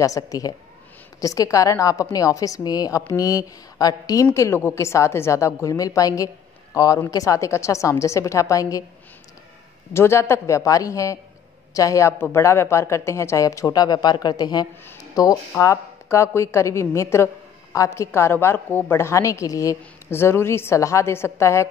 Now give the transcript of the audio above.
जा सकती है, जिसके कारण आप अपने ऑफिस में अपनी टीम के लोगों के साथ ज़्यादा घुल मिल पाएंगे और उनके साथ एक अच्छा सामंजस्य बिठा पाएंगे। जो जातक व्यापारी हैं, चाहे आप बड़ा व्यापार करते हैं चाहे आप छोटा व्यापार करते हैं, तो आपका कोई करीबी मित्र आपके कारोबार को बढ़ाने के लिए ज़रूरी सलाह दे सकता है।